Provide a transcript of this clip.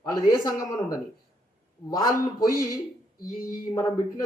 వాళ్ళది ఏ సంఘం అని ఉండని, వాళ్ళు పోయి ఈ మనం పెట్టిన.